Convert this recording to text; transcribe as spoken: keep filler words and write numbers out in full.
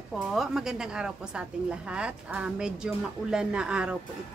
Po, magandang araw po sa ating lahat. Uh, medyo maulan na araw po ito.